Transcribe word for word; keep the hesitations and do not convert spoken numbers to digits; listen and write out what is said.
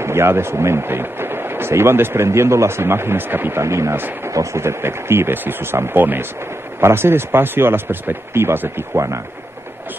Ya de su mente se iban desprendiendo las imágenes capitalinas con sus detectives y sus zampones para hacer espacio a las perspectivas de Tijuana.